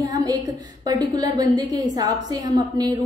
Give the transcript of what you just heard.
हम एक पर्टिकुलर बंदे के हिसाब से हम अपने।